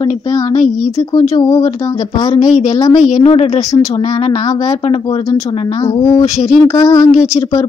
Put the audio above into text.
பண்ணிப்பேன். ஆனா இது கொஞ்சம் ஓவர் தான். இதை பாருங்க, இது எல்லாமே என்னோட ட்ரெஸ்ன்னு சொன்னேன். ஆனா நான் வேர் பண்ண போறதுன்னு சொன்னேன்னா ஓ ஷெரீனுக்காக வாங்கி வச்சிருப்பாரு.